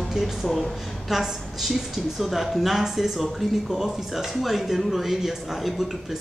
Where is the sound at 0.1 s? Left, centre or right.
Centre.